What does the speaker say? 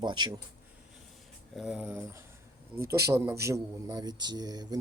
Бачив. Не то, що вживу, навіть в